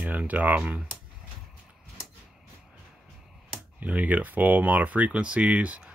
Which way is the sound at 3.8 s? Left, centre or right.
Centre.